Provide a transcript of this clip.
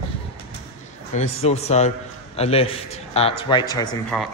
And this is also a lift at Waitrose in Park.